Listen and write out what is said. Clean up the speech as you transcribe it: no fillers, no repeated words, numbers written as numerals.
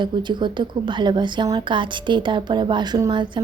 কুচি করতে খুব ভালোবাসি। আমার কাচতে, তারপরে বাসন মাজতে।